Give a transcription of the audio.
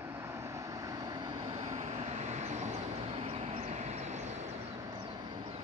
(no speech)